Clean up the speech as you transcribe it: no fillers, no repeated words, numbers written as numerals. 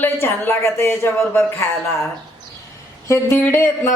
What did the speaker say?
लय छान लागत याच्याबरोबर खायला. हे धिरडे आहेत ना.